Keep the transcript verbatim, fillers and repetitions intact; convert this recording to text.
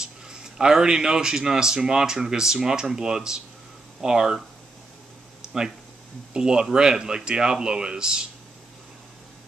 I already know she's not a Sumatran because Sumatran bloods are like blood red, like Diablo is.